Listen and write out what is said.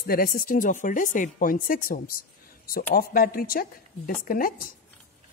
The resistance offered is 8.6 ohms. So off battery check, disconnect.